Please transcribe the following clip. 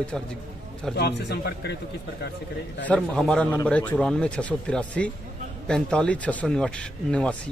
Charging. तो आपसे संपर्क करें तो किस प्रकार से करें? सर हमारा नंबर है 94 683 45 689।